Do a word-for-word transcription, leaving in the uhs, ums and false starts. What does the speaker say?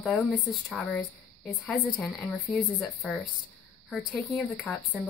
Though Missus Travers is hesitant and refuses at first, her taking of the cup symbolizes